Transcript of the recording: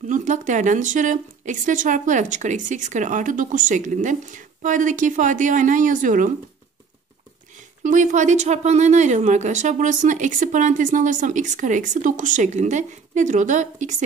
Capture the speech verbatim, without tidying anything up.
Mutlak değerden dışarı eksiyle çarpılarak çıkar. Eksi x kare artı dokuz şeklinde. Paydadaki ifadeyi aynen yazıyorum. Şimdi bu ifadeyi çarpanlarına ayıralım arkadaşlar. Burasını eksi parantezine alırsam x kare eksi dokuz şeklinde. Nedir o da? X.